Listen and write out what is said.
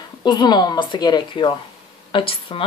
Uzun olması gerekiyor açısının.